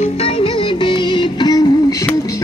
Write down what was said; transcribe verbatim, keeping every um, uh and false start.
আয়না দে প্রাণ সখী।